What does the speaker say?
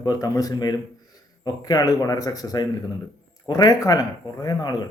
ഇപ്പോൾ തമിഴ് സിനിമയിലും ഒക്കെ ആൾ വളരെ സക്സസ് ആയി നിൽക്കുന്നുണ്ട് കുറേ കാലങ്ങൾ, കുറേ നാളുകൾ.